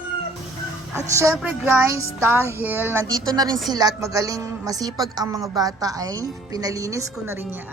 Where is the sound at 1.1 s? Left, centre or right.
Centre.